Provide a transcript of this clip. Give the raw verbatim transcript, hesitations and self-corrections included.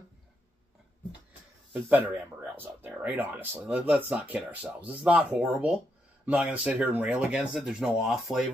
There's better amber ales out there, right? Honestly, Let, let's not kid ourselves. It's not horrible. I'm not gonna sit here and rail against it. There's no off flavor.